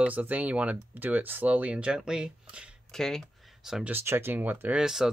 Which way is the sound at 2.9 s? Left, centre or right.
Centre.